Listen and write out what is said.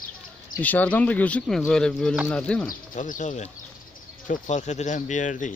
Dışarıdan da gözükmüyor böyle bölümler, değil mi? Tabii tabii. Çok fark edilen bir yer değil.